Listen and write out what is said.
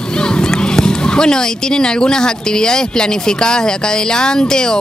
Bueno, ¿y tienen algunas actividades planificadas de acá adelante o